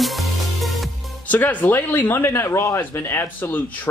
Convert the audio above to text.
So guys, lately Monday Night Raw has been absolute